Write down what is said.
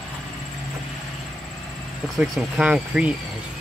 Looks like some concrete has